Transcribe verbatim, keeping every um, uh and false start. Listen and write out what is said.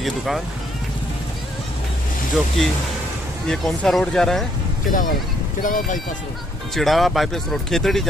ये दुकान जो कि ये कौन सा रोड जा रहा है? Chirawa Chirawa bypass road. Chirawa bypass road, Khetri.